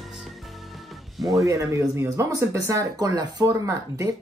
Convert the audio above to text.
Muy bien, amigos míos, vamos a empezar con la forma de